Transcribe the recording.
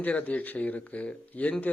தீட்சை இருக்கு. எந்திர.